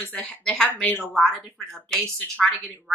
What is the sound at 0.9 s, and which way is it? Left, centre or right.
Speech, left.